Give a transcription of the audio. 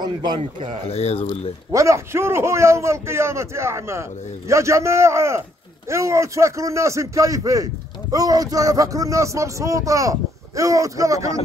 ضنكا. والعياذ بالله. ونحشره يوم القيامة أعمى. يا جماعة اوعوا تفكروا الناس مكيفة، اوعوا تفكروا الناس مبسوطة، اوعوا تفكروا.